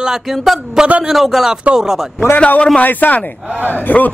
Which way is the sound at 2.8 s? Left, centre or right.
Left.